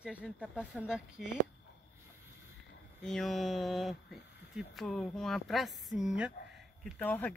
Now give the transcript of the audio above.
A gente tá passando aqui em um tipo uma pracinha que estão